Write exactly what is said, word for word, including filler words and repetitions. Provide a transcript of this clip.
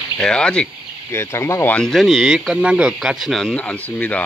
예, 아직 장마가 완전히 끝난 것 같지는 않습니다.